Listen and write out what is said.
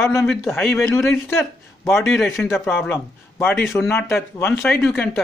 Problem with high value resistor, body resistance the problem. Body should not touch. One side you can touch.